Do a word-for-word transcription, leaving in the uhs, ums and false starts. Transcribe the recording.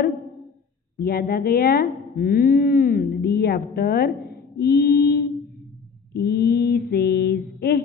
याद आ गया? Hmm D after E. E says A.